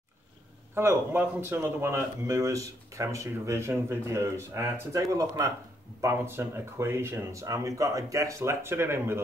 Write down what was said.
Hello and welcome to another one of Moore's chemistry revision videos. Today we're looking at balancing equations and we've got a guest lecturer in with